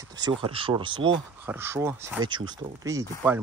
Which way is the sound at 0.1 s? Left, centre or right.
Centre.